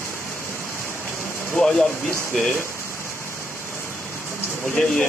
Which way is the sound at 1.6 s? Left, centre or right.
Centre.